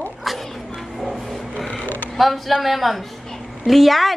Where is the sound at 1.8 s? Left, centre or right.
Left.